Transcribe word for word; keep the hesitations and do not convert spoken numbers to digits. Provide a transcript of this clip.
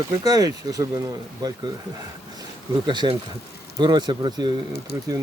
Закликають, особливо батько Лукашенко, боротися проти, проти.